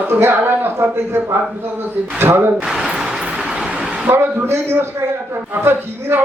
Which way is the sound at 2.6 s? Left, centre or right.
Centre.